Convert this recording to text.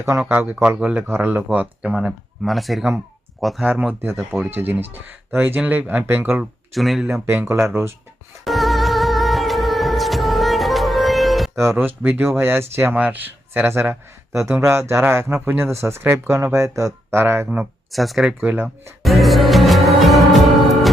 কোনো কাউকে কল করলে ঘরের লোক অতটা মানে মানে সেরকম কথার মধ্যে হতে পড়ছে জিনিস। তো এই জন্যই আমি প্র্যাঙ্ক কল চুনে নিলাম, প্র্যাঙ্ক কল আর রোস্ট। তো রোস্ট ভিডিও ভাই আসছে আমার সেরা সেরা। তো তোমরা যারা এখনো পর্যন্ত সাবস্ক্রাইব করো ভাই, তো তারা এখনো সাবস্ক্রাইব করলাম।